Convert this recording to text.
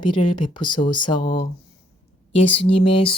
자비를 베푸소서. 예수님의